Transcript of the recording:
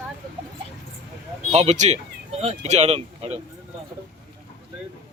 బుజ్జి బుజ్జి ఆడండి ఆడండి.